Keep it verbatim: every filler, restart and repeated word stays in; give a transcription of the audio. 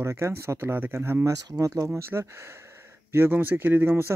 Ekan, sotiladi ekan hammasi, hurmatli obunachilar. Biogumusga keladigan bo'lsa.